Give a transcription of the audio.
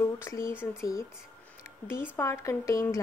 Fruits, leaves and seeds. These parts contain